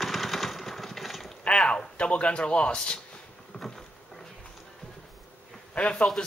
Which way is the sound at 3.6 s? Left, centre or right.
Centre.